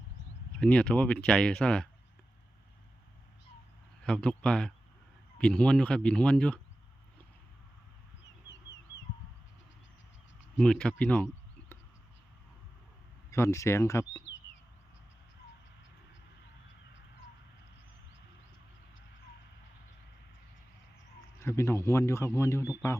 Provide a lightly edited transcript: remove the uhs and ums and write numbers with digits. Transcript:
อันนี้แต่ว่าเป็นใจซะล่ะ ครับ นกป่า บินฮวนอยู่ครับ บินฮวนอยู่ มืดครับพี่น้อง ย้อนแสงครับ ครับพี่น้อง ฮวนอยู่ครับ ฮวนอยู่ นกป่า